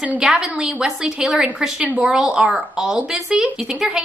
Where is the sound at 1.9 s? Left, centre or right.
Right.